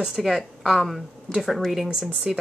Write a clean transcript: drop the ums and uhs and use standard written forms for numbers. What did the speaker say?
Just to get different readings and see.